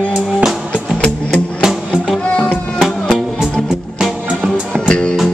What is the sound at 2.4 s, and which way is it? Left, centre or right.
Music, centre.